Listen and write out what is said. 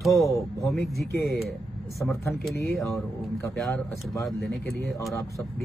तो भौमिक जी के समर्थन के लिए और उनका प्यार आशीर्वाद लेने के लिए और आप सब भी।